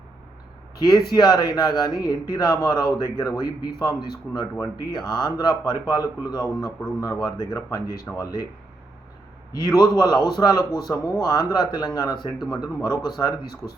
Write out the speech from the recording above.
కేసీఆర్ అయినా కానీ ఎన్టీ రామారావు దగ్గర పోయి బీఫామ్ తీసుకున్నటువంటి ఆంధ్ర పరిపాలకులుగా ఉన్నప్పుడు ఉన్న వారి దగ్గర పనిచేసిన వాళ్ళే. ఈరోజు వాళ్ళ అవసరాల కోసము ఆంధ్ర తెలంగాణ సెంటిమెంట్ను మరొకసారి తీసుకొస్తున్నారు.